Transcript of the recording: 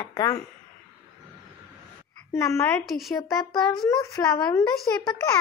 ആക്കാം. നമ്മൾ ടിഷ്യൂ പേപ്പറിന് ഫ്ലവറിന്റെ ഷേപ്പൊക്കെ.